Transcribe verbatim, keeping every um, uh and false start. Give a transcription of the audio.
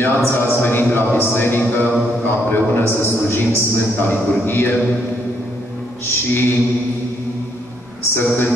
Dimineața ați venit la biserică ca împreună să slujim Sfânta Liturghie și să cântăm.